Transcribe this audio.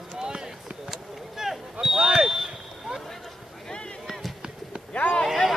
Ja!